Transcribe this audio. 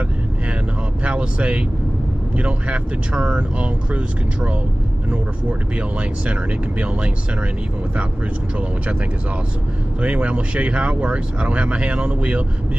And Palisade, you don't have to turn on cruise control in order for it to be on lane center, and it can be on lane center and even without cruise control on, which I think is awesome. So anyway, I'm gonna show you how it works. I don't have my hand on the wheel, but